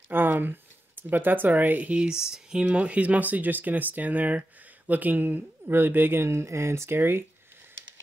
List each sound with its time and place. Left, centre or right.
0.1 s speech: right
2.0 s speech: centre
2.6 s speech: right
7.0 s speech: right